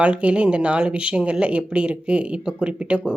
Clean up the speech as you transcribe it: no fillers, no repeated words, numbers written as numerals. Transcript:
வாழ்க்கையில் இந்த 4 விஷயங்களில் எப்படி இருக்குது, இப்போ குறிப்பிட்ட.